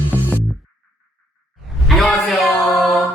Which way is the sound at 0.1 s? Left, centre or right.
Left.